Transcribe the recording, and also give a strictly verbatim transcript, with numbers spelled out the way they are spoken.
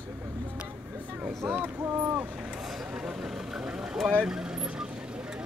How's that? Go ahead.